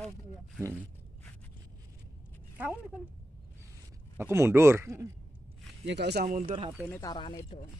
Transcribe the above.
Oh iya. Kamu kan. Aku mundur. Ya gak usah mundur, HP ini carane dong.